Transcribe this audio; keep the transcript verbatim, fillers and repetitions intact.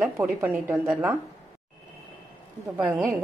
பொடி பண்ணிட்டு வந்துடலாம். இப்போ பாருங்கள், இந்த